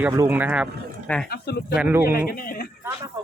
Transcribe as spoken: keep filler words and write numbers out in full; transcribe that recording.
กับลุงนะครับนะเหมือนลุง